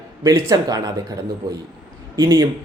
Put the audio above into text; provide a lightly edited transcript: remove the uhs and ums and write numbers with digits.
വെളിച്ചം കാണാതെ കടന്നുപോയി. ഇനിയും.